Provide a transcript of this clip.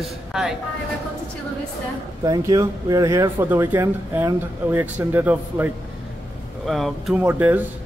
Hi. Hi, welcome to Chula Vista. Thank you. We are here for the weekend and we extended of like 2 more days.